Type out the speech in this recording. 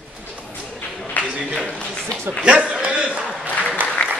Is he here? Yes! There he is!